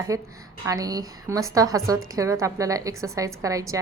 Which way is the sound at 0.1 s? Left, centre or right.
Centre.